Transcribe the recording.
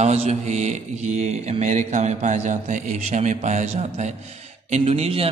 जो है ये अमेरिका में पाया जाता है, एशिया में पाया जाता है, इंडोनेशिया।